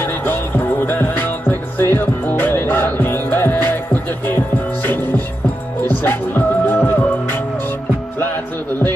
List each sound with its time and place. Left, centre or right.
0.0 s music: left
5.9 s music: left